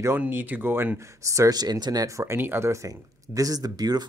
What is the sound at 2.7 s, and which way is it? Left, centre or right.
Speech, right.